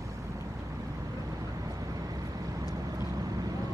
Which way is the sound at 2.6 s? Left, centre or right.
Right.